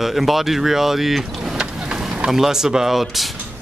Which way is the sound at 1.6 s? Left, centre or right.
Centre.